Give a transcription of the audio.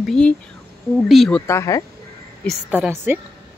भी उडी होता है इस तरह से।